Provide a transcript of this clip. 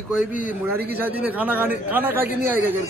कोई भी मुरारी की शादी में खाना खा के नहीं आएगा घर।